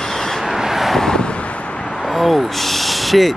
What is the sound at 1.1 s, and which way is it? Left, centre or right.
Vehicle, left.